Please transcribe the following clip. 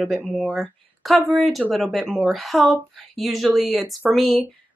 Bit more coverage, a little bit more help. Usually it's, for me,